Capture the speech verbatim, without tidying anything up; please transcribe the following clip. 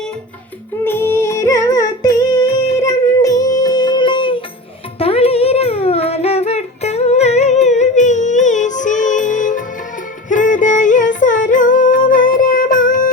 നീരവതീരം നീളെ തളിരാലവട്ടങ്ങൾ വീശി ഹൃദയ സരോവരമാ.